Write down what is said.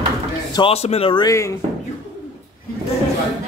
Toss him in the ring.